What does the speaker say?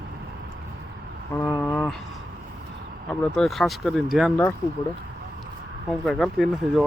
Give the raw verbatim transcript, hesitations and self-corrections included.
પણ આપણે તો ખાસ કરીને ધ્યાન રાખવું પડે. હું કંઈ કરતી નથી. જો.